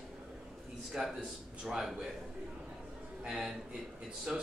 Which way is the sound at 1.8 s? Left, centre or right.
Centre.